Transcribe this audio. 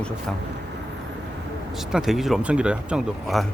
식당. 식당 대기줄 엄청 길어요. 합정도. 아유.